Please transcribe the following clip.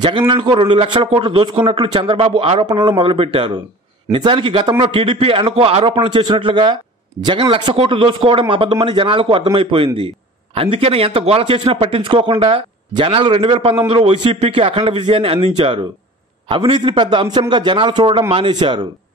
జగన్ అనుకో 2 లక్షల కోట్లు దోచుకున్నట్లు చంద్రబాబు ఆరోపణలు మొదలుపెట్టారు. నిజానికి గతంలో టీడీపీ అనుకో ఆరోపణలు చేసినట్లుగా జగన్ 1,00,000 కోట్లు దోచుకోవడం అబద్ధమని జనాలకు అర్థమైపోయింది. అందుకనే ఎంత గోల చేసినా పట్టించుకోకుండా జనాలు 2019లో వైసీపీకి అఖండ విజయాన్ని అందించారు. అవినీతిని పెద్ద అంశంగా జనాలు చూడడం మానేశారు.